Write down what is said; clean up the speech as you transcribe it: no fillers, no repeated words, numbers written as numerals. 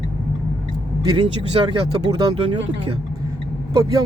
Birinci güzergahta buradan dönüyorduk ya. Bak ya.